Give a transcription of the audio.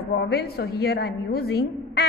Vowel, so here I am using.